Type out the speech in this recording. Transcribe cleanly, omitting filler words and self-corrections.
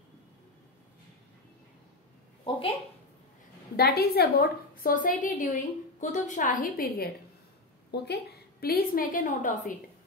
Okay, that is about society during Qutb Shahi period. Okay, please make a note of it.